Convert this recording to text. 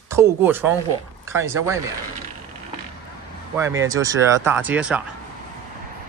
透过窗户看一下外面，外面就是大街上。